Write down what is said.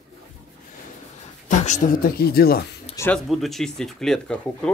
Так что вот такие дела. Сейчас буду чистить в клетках укроп.